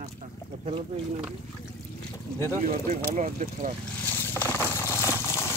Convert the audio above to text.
ফেলো তো এগুলো। অর্ধেক ভালো অর্ধেক খারাপ।